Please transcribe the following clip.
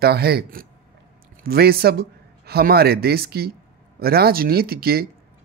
है। वे सब हमारे देश की राजनीति के।